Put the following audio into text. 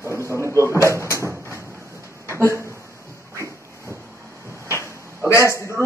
Kalau misalnya gue udah. Oke, tidur.